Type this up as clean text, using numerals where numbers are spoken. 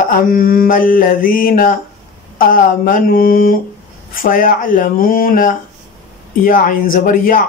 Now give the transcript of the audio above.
अम्मल्लज़ीना आमनू फ़यअलमूना, या आइन ज़बर या।